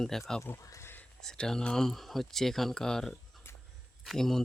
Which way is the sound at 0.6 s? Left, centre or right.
Left.